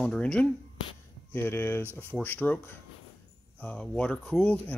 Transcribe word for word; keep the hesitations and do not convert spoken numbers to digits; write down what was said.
Cylinder engine. It is a four-stroke, uh, water-cooled, and